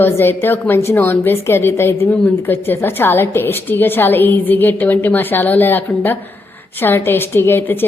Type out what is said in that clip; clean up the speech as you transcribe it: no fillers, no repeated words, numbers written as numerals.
రోజు అయితే ఒక మంచి నాన్ వెజ్ కర్రీతో అయితే మేము ముందుకు వచ్చేసా. చాలా టేస్టీగా, చాలా ఈజీగా, ఎటువంటి మసాలా లేకుండా చాలా టేస్టీగా అయితే.